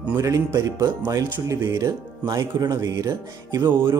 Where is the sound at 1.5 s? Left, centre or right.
Right.